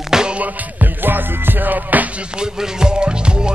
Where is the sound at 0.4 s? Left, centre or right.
Right.